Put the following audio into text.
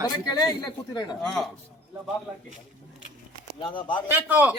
ಕೇಳಿ ಇಲ್ಲೇ ಕೂತಿರೋಣ. ಬೇಕು.